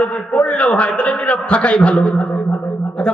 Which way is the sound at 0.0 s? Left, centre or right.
Left.